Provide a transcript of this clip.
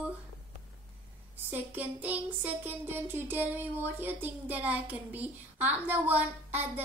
Second thing, second, don't you tell me what you think that I can be. I'm the one at the